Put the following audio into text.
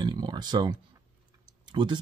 Anymore. So with this